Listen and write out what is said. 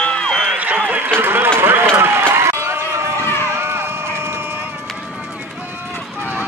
Pass complete to Vernell Prather.